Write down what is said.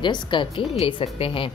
Adjust करके ले सकते हैं।